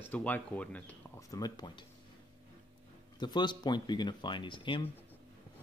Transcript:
That's the y-coordinate of the midpoint. The first point we're going to find is M.